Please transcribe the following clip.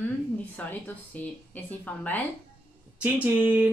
Di solito sì. E si fa un bel Cin cin!